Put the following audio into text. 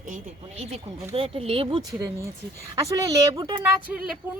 এই দেখুন, এই দেখুন বন্ধুরা, একটা লেবু ছিঁড়ে নিয়েছি। আসলে লেবুটা না ছিঁড়লে পূর্ণ।